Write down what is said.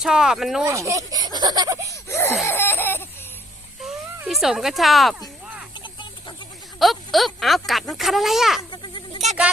ชอบมันนุ่ม พี่สมก็ชอบ อึ๊บอึ๊บเอากัดมันกัดอะไรอ่ะ กัด